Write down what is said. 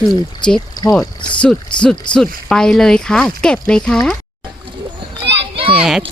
คือแจ็คพอตสุดสุดสุดไปเลยค่ะ เก็บเลยค่ะ แหม